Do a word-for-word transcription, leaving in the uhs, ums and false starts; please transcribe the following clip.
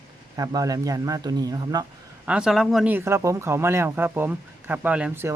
ครับบ่าวแหลมยันมาตัวนี้นะครับเนาะเอาสำหรับงวดนี้ครับผมเขามาแล้วครับผมครับบ่าวแหลมเสือ